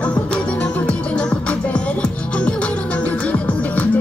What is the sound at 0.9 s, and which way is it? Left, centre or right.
Music, centre.